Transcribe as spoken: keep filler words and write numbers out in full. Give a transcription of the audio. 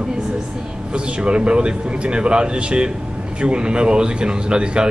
Penso sì. Forse ci vorrebbero dei punti nevralgici più numerosi che non la discarica.